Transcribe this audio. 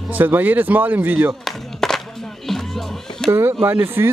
Das hört man jedes Mal im Video. Meine Füße.